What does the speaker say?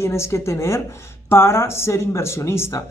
Tienes que tener para ser inversionista.